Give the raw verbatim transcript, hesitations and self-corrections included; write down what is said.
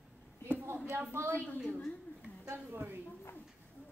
We, we are following you. Don't worry.